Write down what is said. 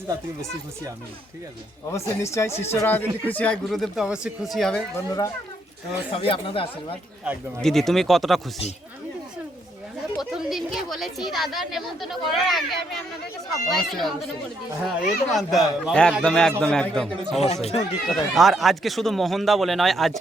তার থেকে বেশি খুশি আমি, ঠিক আছে। অবশ্যই নিশ্চয়ই শিষ্যরা যদি খুশি হয়, গুরুদেব তো অবশ্যই খুশি হবে। বন্ধুরা, তো সবই আপনাদের আশীর্বাদ। একদম। দিদি, তুমি কতটা খুশি? আমি তো ভীষণ খুশি। আমি তো প্রথম দিনকেই বলেছি, দাদার নেমন্তন্ন করার আগে আমি আপনাদেরকে সবাইকে নেমন্তন্ন করে দিয়েছি। হ্যাঁ, এই তো মানতে হবে। একদম একদম একদম, অবশ্যই। আর আজকে শুধু মোহনদা বলে নয়, আজ।